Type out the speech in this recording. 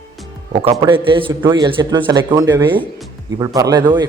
ఒకప్పుడైతే చుట్టూ ఎల్ చెట్లు చాలా ఎక్కువ ఉండేవి, ఇప్పుడు పర్లేదు.